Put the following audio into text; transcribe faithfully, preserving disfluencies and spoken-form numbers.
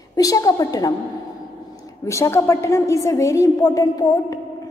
Visakhapatnam. Visakhapatnam is a very important port.